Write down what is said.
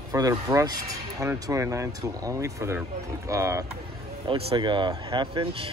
For their brushed 129 tool only for their, that looks like a half inch.